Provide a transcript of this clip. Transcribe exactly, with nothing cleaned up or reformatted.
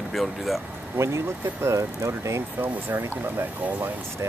To be able to do that. When you looked at the Notre Dame film, was there anything on that goal line stand?